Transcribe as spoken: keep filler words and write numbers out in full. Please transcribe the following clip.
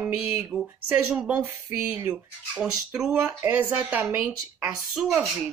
Amigo, seja um bom filho, construa exatamente a sua vida.